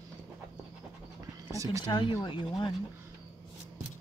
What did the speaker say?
I can tell you what you won.